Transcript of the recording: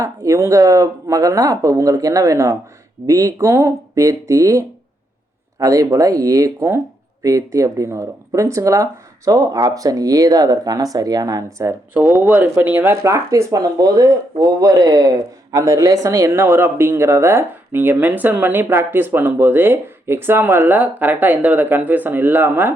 இவங்க மகள்னா அப்போ உங்களுக்கு என்ன வேணும்? பிக்கும் பேத்தி, அதே போல் ஏக்கும் பேத்தி அப்படின்னு வரும். புரிஞ்சுங்களா? So option A தான் அதற்கான சரியான ஆன்சர். ஸோ ஒவ்வொரு இப்போ நீங்கள் இந்த மாதிரி ப்ராக்டிஸ் பண்ணும்போது ஒவ்வொரு அந்த ரிலேஷனும் என்ன வரும் அப்படிங்கிறத நீங்கள் மென்ஷன் பண்ணி ப்ராக்டிஸ் பண்ணும்போது எக்ஸாம் ஹாலில் கரெக்டாக எந்த வித கன்ஃபியூஷன் இல்லாமல்.